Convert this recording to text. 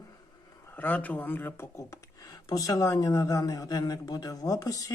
Раджу вам для покупки. Посилання на даний годинник буде в описі.